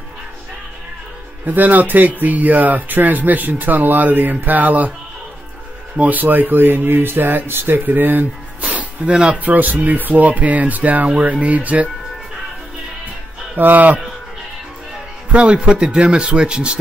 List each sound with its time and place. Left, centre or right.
1.4 s speech: right
5.9 s speech: right
9.4 s speech: right
13.6 s speech: right
15.3 s speech: right